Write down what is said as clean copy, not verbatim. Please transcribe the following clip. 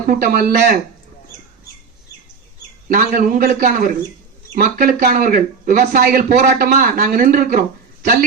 கூட்டம் அல்ல. நாங்கள் உங்களுக்கானவர்கள், மக்களுக்கானவர்கள். விவசாயிகள் போராட்டமா நாங்க நின்று இருக்கிறோம்.